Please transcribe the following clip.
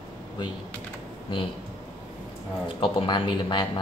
V នេះក៏ប្រហែលមីលីម៉ែត្រ។